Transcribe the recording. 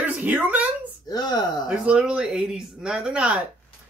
There's humans? Yeah. There's literally 80s. No, they're not.